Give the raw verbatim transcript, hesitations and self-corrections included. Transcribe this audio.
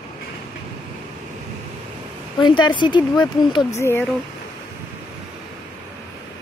O Intercity due punto zero.